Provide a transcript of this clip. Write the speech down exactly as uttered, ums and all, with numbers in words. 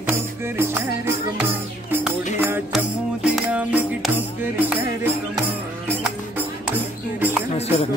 डुग्गर शैह्र कमा, कुड़िया जम्मू दिया मिगी डुग्गर शैह्र कमा, डुग्गर शैह्र।